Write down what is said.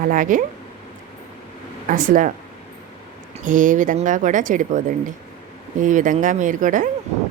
అలాగే అసలు ఏ విధంగా కూడా చెడిపోదండి. ఈ విధంగా మీరు కూడా.